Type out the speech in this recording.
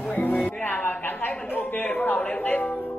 Khi nào mà cảm thấy mình ok bắt đầu leo tiếp.